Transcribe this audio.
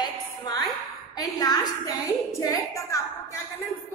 X, Y and last then Z तक आपको क्या करना है, उसको।